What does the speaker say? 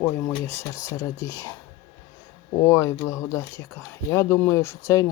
Ой, моє серце радіє. Ой, благодать яка. Я думаю, що цей.